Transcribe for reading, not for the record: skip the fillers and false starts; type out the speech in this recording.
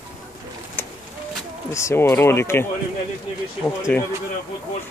Здесь его ролики. Ух ты.